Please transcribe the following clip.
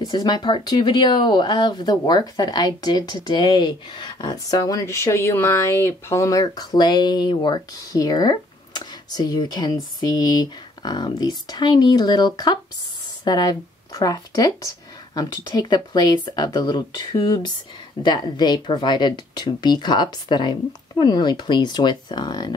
This is my part 2 video of the work that I did today. So I wanted to show you my polymer clay work here. So you can see these tiny little cups that I've crafted to take the place of the little tubes that they provided to be cups that I wasn't really pleased with.